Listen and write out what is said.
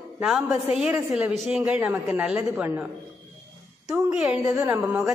நாம் செய்யற சில விஷயங்கள் நமக்கு நல்லது பண்ணும். தூங்கி எழுந்ததும் நம்ம முக